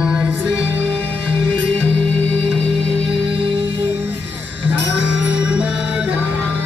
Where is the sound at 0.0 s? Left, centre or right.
Centre.